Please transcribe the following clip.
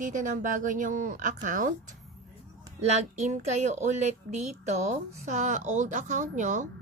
Dito ng bago nyong account. Log in kayo ulit dito sa old account nyo.